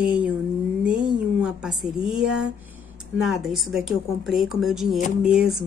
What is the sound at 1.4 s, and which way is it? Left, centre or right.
A woman's voice, centre.